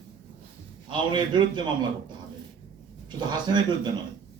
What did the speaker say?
আওয়ামী লীগের বিরুদ্ধে মামলা করতে হবে, শুধু হাসিনার বিরুদ্ধে নয়।